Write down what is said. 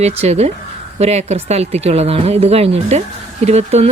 വെച്ചത് 1 ഏക്കർ സ്ഥലത്തേക്കുള്ളതാണ്. ഇത് കഴിഞ്ഞിട്ട് 21.